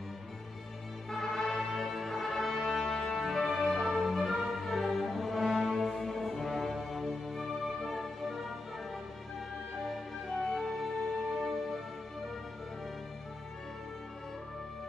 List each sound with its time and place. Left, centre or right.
1.1 s music: centre
10.4 s music: centre